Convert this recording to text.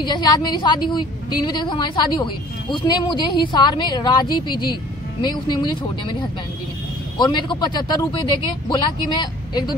जैसे आज मेरी शादी हुई, 3 बजे हमारी शादी हो गई, उसने मुझे हिसार में राजी पीजी में उसने मुझे छोड़ दिया मेरे हस्बैंड जी ने, और मेरे को 75 रुपए दे के बोला कि मैं 1-2।